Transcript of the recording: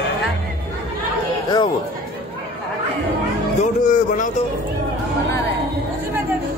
ए बाबू, दो ठो बनाओ तो।